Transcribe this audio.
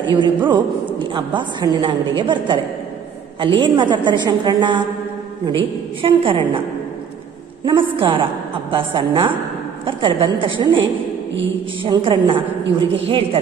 ಇವರಿಬ್ಬರು ಈ ಅಬ್ಬಾಸ್ ಹಣ್ಣಿನ ಅಂಗಡಿಗೆ ಬರ್ತಾರೆ. ಅಲ್ಲಿ ಏನು ಮಾತಾಡ್ತಾರೆ ಶಂಕರಣ್ಣ ನೋಡಿ. ಶಂಕರಣ್ಣ, ನಮಸ್ಕಾರ ಅಬ್ಬಾಸ್ ಅಣ್ಣ ಬರ್ತಾರೆ. ಬಂದ ತಕ್ಷಣನೇ ಈ ಶಂಕರಣ್ಣ ಇವರಿಗೆ ಹೇಳ್ತಾರೆ.